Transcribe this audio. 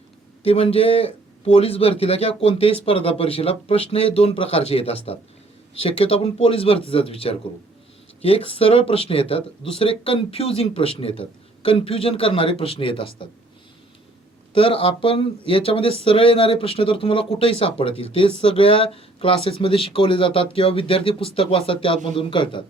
ते म्हणजे पोलीस भरतीला किंवा कोणत्याही स्पर्धा परीक्षेला प्रश्न हे दोन प्रकारचे येत असतात. शक्यतो आपण पोलीस भरतीचाच विचार करू की एक सरळ प्रश्न येतात, दुसरे कन्फ्युजिंग प्रश्न येतात, कन्फ्युजन करणारे प्रश्न येत असतात. तर आपण याच्यामध्ये सरळ येणारे प्रश्न तर तुम्हाला कुठेही सापडतील, ते सगळ्या क्लासेसमध्ये शिकवले जातात किंवा विद्यार्थी पुस्तक वाचतात त्यामधून कळतात.